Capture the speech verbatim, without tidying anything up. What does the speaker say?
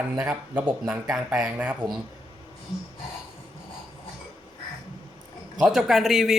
นะครับ ระบบหนังกลางแปลงนะครับผม ขอจบการรีวิว